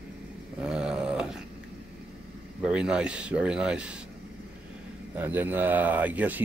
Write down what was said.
Very nice, very nice. And then I guess